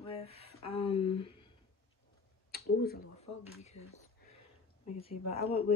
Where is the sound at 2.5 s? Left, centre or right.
Left.